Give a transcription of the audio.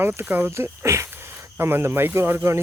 காலத்துக்காவது நம்ம அந்த மைக்ரோ.